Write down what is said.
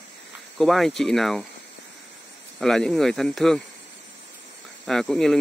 Cô bác anh chị nào là những người thân thương, cũng như.